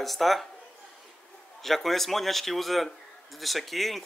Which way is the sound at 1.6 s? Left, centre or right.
Centre.